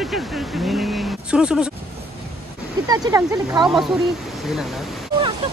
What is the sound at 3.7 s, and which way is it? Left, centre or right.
Speech, centre.